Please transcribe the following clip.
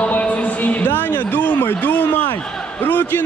Даня, думай, думай! Руки.